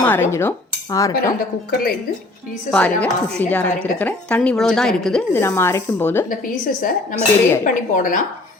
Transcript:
அரைஞ்சிடும். ஆறட்டும். அந்த குக்கரில் இருந்து பீசஸ் பாருங்கள், மிக்ஸி ஜார் எடுத்துருக்கிறேன். தண்ணி இவ்வளோ தான் இருக்குது. இது நம்ம அரைக்கும் போது இந்த பீசஸை நம்ம கிரேட் பண்ணி போடலாம்.